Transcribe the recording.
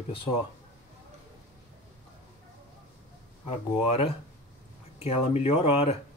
Pessoal, agora aquela melhor hora.